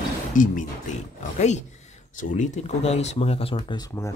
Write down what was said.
i-maintain. Okay? So ulitin ko guys, mga kasorters, mga